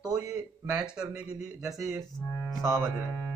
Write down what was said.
तो ये मैच करने के लिए जैसे ये सा बज रहा है।